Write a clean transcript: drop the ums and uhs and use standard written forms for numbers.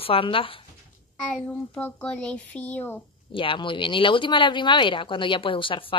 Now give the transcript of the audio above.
Bufanda. Hace un poco de frío. Ya, muy bien. Y la última, la primavera, cuando ya puedes usar